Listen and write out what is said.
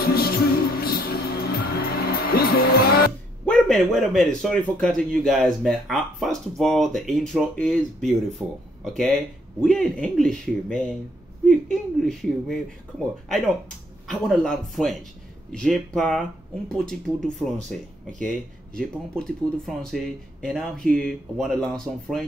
Wait a minute, wait a minute. Sorry for cutting you guys, man. First of all, the intro is beautiful, okay? We are in English here, man. We English here, man. Come on. I know. I want to learn French. J'ai pas un petit peu de français, okay? J'ai pas un petit peu de français, and I'm here. I want to learn some French.